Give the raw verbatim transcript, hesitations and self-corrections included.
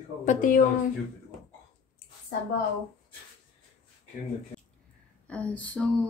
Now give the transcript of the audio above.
Pati yung sabaw. Uh, so,